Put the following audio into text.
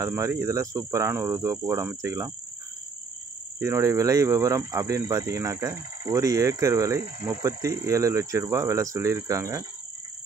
அது மாதிரி இதில் சூப்பரான ஒரு தோப்பு கூட அமைச்சிக்கலாம். இதனுடைய விலை விவரம் அப்படின்னு பார்த்தீங்கன்னாக்கா, ஒரு ஏக்கர் விலை 37 லட்ச ரூபாய் விலை சொல்லியிருக்காங்க.